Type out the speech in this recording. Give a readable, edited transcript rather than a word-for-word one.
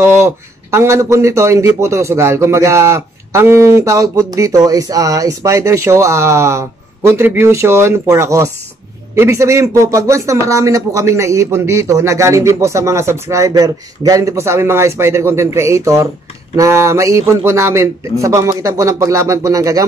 So, ang ano po nito, hindi po ito sugal. Kumbaga, ang tawag po dito is Spider Show contribution for a cause. Ibig sabihin po, pag once na marami na po kaming naiipon dito, na galing din po sa mga subscriber, galing din po sa aming mga spider content creator, na maipon po namin sa pamamagitan po ng paglaban po ng gagamba.